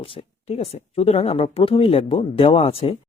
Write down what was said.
ঠিক আছে? সুতরাং আমরা প্রথমেই লিখব দেওয়া আছে।